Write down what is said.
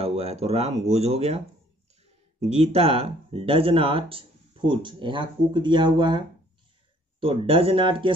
हुआ है, तो राम गोज हो गया। गीता does not food, यहाँ कुक दिया हुआ है, तो डज not के।